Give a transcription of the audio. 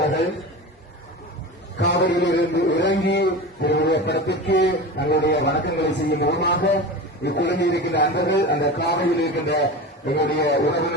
காவிரியிலிருந்து இறங்கி திருவுருவப்படத்திற்கு தங்களுடைய வணக்கங்களை செய்யும் முகமாக இக்குழுமி இருக்கின்ற அன்பர்கள் அந்த காவிரியில் இருக்கின்ற எங்களுடைய உறவு.